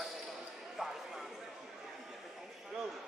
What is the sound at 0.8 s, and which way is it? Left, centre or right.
Speech, centre.